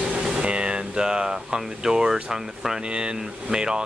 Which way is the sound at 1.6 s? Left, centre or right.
Centre.